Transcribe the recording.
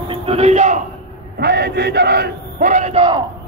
민주주의자, 사회주의자를 몰아내자.